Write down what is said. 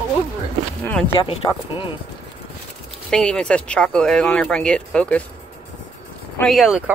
All over it. Japanese chocolate. I think it even says choco egg on there if I can get it focused. Oh, you got a little